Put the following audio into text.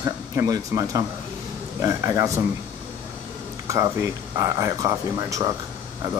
Can't believe it's in my tongue. I got some coffee. I have coffee in my truck.